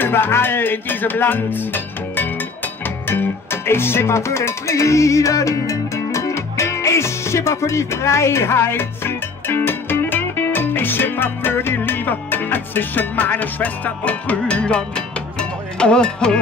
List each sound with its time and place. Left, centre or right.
0.0 s music: left; by 16.3 s centre